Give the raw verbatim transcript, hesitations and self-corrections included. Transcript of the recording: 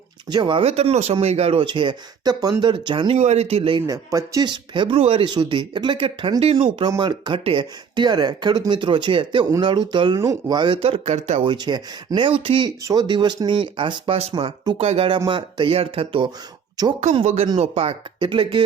જે વાવેતરનો સમયગાળો છે તે પંદર જાન્યુઆરીથી લઈને પચીસ ફેબ્રુઆરી સુધી, એટલે કે ઠંડીનું પ્રમાણ ઘટે ત્યારે ખેડૂત મિત્રો છે તે ઉનાળુ તલનું વાવેતર કરતા હોય છે. નેવથી સો દિવસની આસપાસમાં ટૂંકા ગાળામાં તૈયાર થતો જોખમ વગરનો પાક એટલે કે.